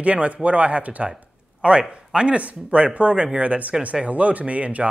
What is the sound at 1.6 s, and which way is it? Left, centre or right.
Speech, right.